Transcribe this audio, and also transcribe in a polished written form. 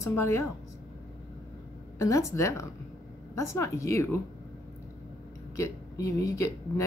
somebody else. And that's them. That's not you. You get